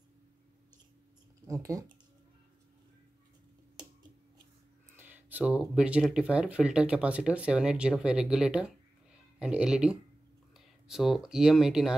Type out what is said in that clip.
Okay, so bridge rectifier, filter capacitor, 7805 regulator and LED. So EM18R